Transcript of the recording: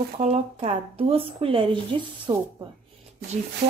Vou colocar 2 colheres de sopa de